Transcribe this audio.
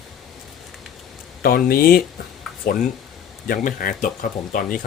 ตอนนี้ ฝน ยังไม่หายตกครับผมตอนนี้